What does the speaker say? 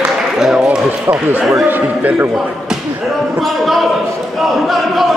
I know all this work, she better work. You gotta go. You gotta go.